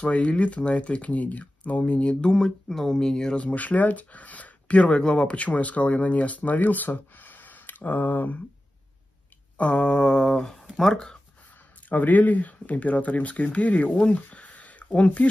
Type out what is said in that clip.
Своей элиты на этой книге, на умении думать, на умении размышлять. Первая глава, почему я сказал, я на ней остановился. Марк Аврелий, император Римской империи, он пишет.